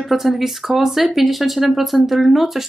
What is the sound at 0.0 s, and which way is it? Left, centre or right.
Speech, centre.